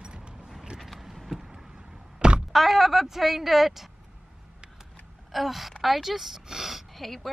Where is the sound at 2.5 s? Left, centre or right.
Centre.